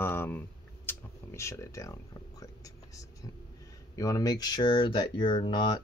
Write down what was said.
Let me shut it down real quick. Give me a second. You want to make sure that you're not